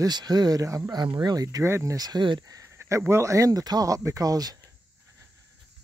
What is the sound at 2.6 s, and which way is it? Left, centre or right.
Speech, right.